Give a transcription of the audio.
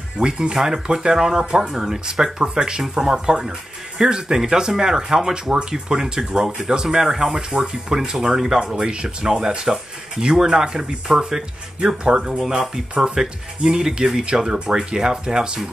We can kind of put that on our partner and expect perfection from our partner. Here's the thing. It doesn't matter how much work you've put into growth. It doesn't matter how much work you've put into learning about relationships and all that stuff. You are not going to be perfect. Your partner will not be perfect. You need to give each other a break. You have to have some